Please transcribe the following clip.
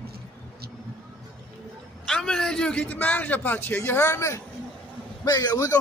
I'm gonna need you to get the manager up out here. You heard me? Man, we're gonna.